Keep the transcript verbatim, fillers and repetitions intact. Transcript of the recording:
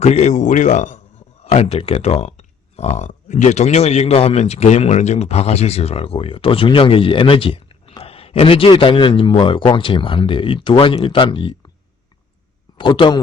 그리고 우리가 알아야 될 게 또, 어, 이제 동력은 이 정도 하면 개념을 어느 정도 파악하실 줄 알고요. 또 중요한 게 이제 에너지. 에너지의 단위는 뭐 공학책이 많은데요. 이 두 가지 일단 이 보통.